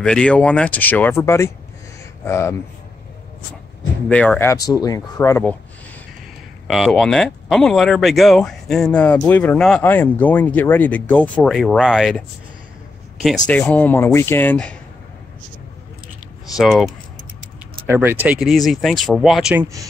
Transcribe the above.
Video on that to show everybody. They are absolutely incredible. So on that, I'm going to let everybody go, and believe it or not, I am going to get ready to go for a ride. Can't stay home on a weekend. So everybody take it easy. Thanks for watching.